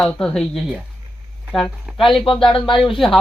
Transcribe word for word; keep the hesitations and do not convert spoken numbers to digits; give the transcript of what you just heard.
આવતો થઈ ગઈ યાર. કારણ કાલી પંપ દાડો મારી ઓછી.